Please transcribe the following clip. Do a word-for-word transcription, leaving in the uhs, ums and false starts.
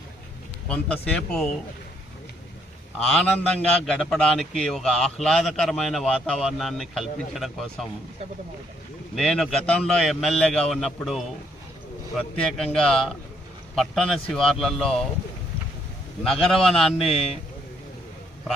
కొంతసేపు ఆనందంగా గడపడానికి ఒక ఆహ్లాదకరమైన వాతావరణాన్ని కల్పించడం కోసం నేను గతంలో ఎమ్మెల్యేగా ఉన్నప్పుడు ప్రత్యేకంగా పట్టణ శివార్లలో నగరవనాన్ని.